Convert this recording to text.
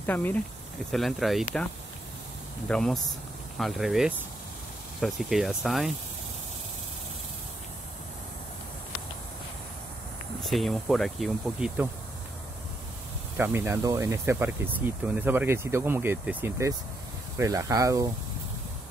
Miren, esta es la entradita. Entramos al revés, así que ya saben. Y seguimos por aquí un poquito caminando en este parquecito. En este parquecito como que te sientes relajado.